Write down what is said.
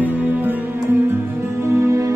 (no speech)